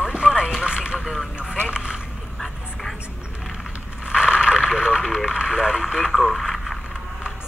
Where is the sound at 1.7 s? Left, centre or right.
Centre.